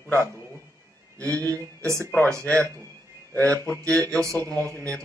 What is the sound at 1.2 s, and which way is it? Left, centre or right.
Speech, right.